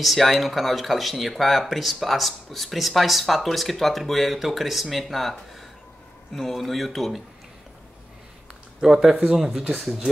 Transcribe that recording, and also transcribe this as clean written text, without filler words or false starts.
Iniciar aí no canal de calistenia? Qual é os principais fatores que tu atribui aí o teu crescimento no YouTube? Eu até fiz um vídeo esses dias.